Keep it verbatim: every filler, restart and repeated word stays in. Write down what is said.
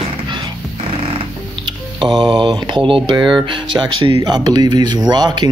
Uh, Polo Bear is actually, I believe he's rocking.